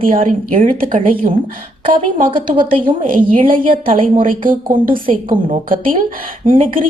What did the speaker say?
பாரதியாரின் எழுத்துக்களையும் கவி மகத்துவத்தையும் இளைய தலைமுறைக்கு கொண்டு சேர்க்கும் நோக்கத்தில் நெகிரி.